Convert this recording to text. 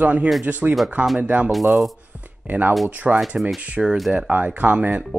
On here, just leave a comment down below and I will try to make sure that I comment.